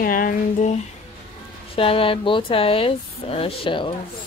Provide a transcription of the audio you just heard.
And should I buy bow ties or shells?